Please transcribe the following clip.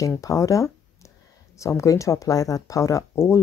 Powder. So I'm going to apply that powder all